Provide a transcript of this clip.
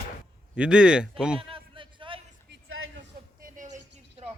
Іди. Я назначаю спеціально, щоб ти не летів трохи.